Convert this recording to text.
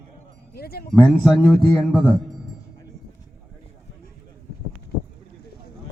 Men's 580.